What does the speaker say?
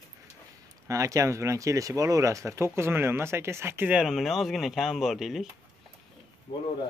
Ha, akamiz bilan kelishib olaverasizlar. 9 million emas aka, 8,5 million ozgina kam bor deylik. Bo'laveradi.